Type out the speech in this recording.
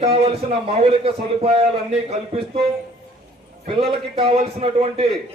కావలసిన మౌలిక సదుపాయాలన్నీ కల్పిస్తూ పిల్లలకి కావలసినటువంటి.